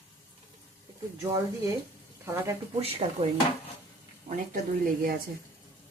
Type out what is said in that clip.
একটু জল দিয়ে থালাটা একটু পরিষ্কার করে নিই, অনেকটা দই লেগে আছে।